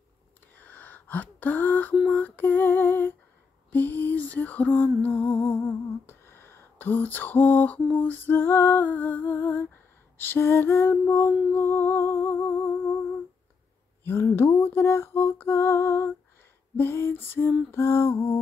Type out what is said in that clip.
התח מכה בזיכרונות, צחוק מוזר של עלבונות, ילדות רחוקה בין סמטאות.